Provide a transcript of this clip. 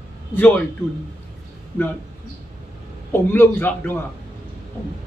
Zawi tun na om lo zah dong a om.